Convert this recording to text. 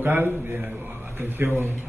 Local de atención.